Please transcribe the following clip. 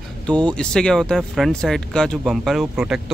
तो इससे क्या होता है, फ्रंट साइड का जो बम्पर है वो प्रोटेक्ट तो